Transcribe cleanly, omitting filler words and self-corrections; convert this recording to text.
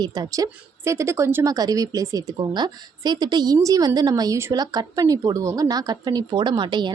சேர்த்தாச்சு. சேர்த்துட்டு கொஞ்சமாக கறிவேப்பிலை சேர்த்துக்கோங்க. சேர்த்துட்டு இஞ்சி வந்து நம்ம யூஸ்வலாக கட் பண்ணி போடுவோங்க. நான் கட் பண்ணி போட மாட்டேன்.